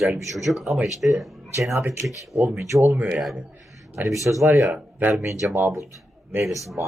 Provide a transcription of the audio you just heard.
Bir çocuk ama işte cenabetlik olmayınca olmuyor yani. Hani bir söz var ya, vermeyince mabut, neylesin.